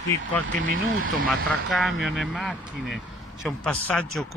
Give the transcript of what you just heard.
Qui qualche minuto, ma tra camion e macchine c'è un passaggio.